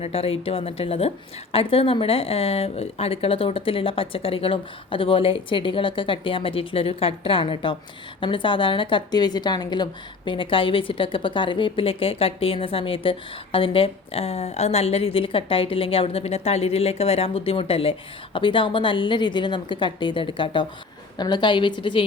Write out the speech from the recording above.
കേട്ടോ റേറ്റ് വന്നിട്ടുള്ളത്. അടുത്തത് നമ്മുടെ അടുക്കള തോട്ടത്തിലുള്ള പച്ചക്കറികളും അതുപോലെ ചെടികളൊക്കെ കട്ട് ചെയ്യാൻ പറ്റിയിട്ടുള്ളൊരു കട്ടറാണ് കേട്ടോ. നമ്മൾ സാധാരണ കത്തി വെച്ചിട്ടാണെങ്കിലും പിന്നെ കൈ വെച്ചിട്ടൊക്കെ ഇപ്പോൾ കറിവേപ്പിലൊക്കെ കട്ട് ചെയ്യുന്ന സമയത്ത് അതിന്റെ അത് നല്ല രീതിയിൽ കട്ടായിട്ടില്ലെങ്കിൽ അവിടുന്ന് പിന്നെ തളിരിലൊക്കെ വരാൻ ബുദ്ധിമുട്ടല്ലേ. അപ്പോൾ ഇതാകുമ്പോൾ നല്ല രീതിയിൽ നമുക്ക് കട്ട് ചെയ്തെടുക്കാം കേട്ടോ. നമ്മൾ കൈ വെച്ചിട്ട്.